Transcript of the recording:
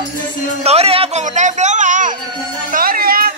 Tới đi em, còn một đêm nữa mà. Tới đi em.